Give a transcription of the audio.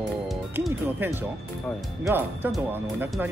筋肉のテンションがちゃんとなくなり。